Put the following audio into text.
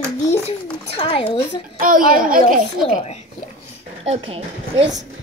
These tiles are real floor. Okay. Yeah. Okay. There's.